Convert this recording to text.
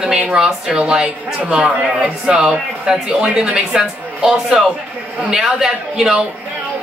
The main roster, like, tomorrow. So that's the only thing that makes sense. Also, now that, you know,